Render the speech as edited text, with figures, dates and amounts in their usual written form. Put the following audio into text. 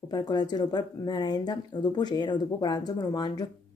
O per colazione o per merenda, o dopo cena o dopo pranzo me lo mangio.